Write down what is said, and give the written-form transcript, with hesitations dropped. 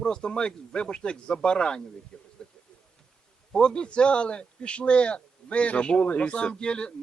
Просто мають, вибачте, як за баранів якихось таких. Пообіцяли, пішли, вирішили. На Забули і все. самом деле.